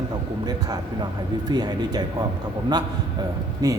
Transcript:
เข้ากลุ่มเด็ดขาดพี่น้องให้ฟรีๆให้ด้วยใจพร้อมครับผมเนาะ นี่